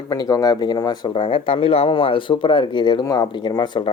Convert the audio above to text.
பண்ணிக்கோங்க அப்படிங்கிற மாதிரி சொல்கிறாங்க. தமிழ் ஆமாம்மா அது சூப்பராக இருக்குது, இது எடுமா அப்படிங்கிற மாதிரி சொல்கிறாங்க.